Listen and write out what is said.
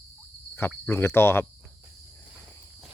ครับลุ้นกันต่อครับ